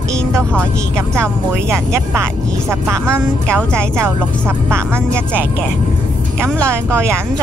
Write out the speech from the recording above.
In 都可以，咁就每人128蚊，狗仔就68蚊一隻嘅。咁兩個人。